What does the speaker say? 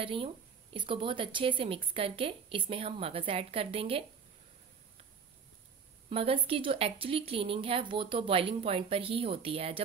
रही हूँ। इसको बहुत अच्छे से मिक्स करके इसमें हम मगज़ ऐड कर देंगे। मगज़ की जो एक्चुअली क्लीनिंग है वो तो बॉइलिंग पॉइंट पर ही होती है। जब